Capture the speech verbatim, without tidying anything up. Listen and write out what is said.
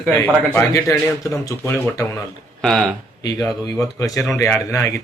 Packet ಎಣ್ಣೆ ಅಂತೂ ನಮ್ಮ ಚುಕ್ಕೋಳಿ ಒಟ್ಟ ಉಣಲ್ರಿ. ಹಾ. ಈಗ ಅದು ಇವತ್ತು ಕಳ್ಸ್ಯಾರ ನೋಡ್ರಿ, ಎರಡು ದಿನ ಆಗಿತ್ತು.